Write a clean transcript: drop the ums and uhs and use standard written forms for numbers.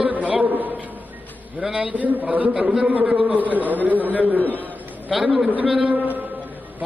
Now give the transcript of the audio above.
గెలవడు. 24కి ప్రజలు తరిమి కొట్టే రోజులు వస్తున్నాయి, దాని గురించి సందేహం లేదు. కానీ మన నెత్తి మీద.